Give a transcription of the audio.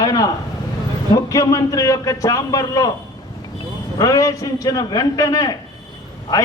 ఆయన ముఖ్యమంత్రి యొక్క ఛాంబర్లో ప్రవేశించిన వెంటనే.